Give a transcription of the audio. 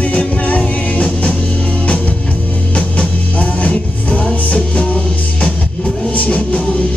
Mij. I Faxe München.